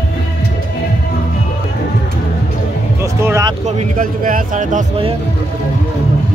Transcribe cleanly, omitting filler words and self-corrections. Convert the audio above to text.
दोस्तों रात को अभी निकल चुके हैं 10:30 बजे।